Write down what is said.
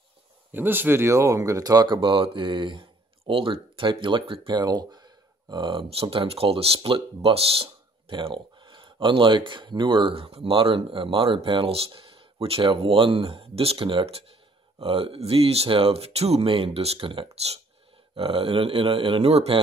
In this video, I'm going to talk about a older type electric panel, sometimes called a split bus panel. Unlike newer modern panels, which have one disconnect, these have two main disconnects. In a newer panel,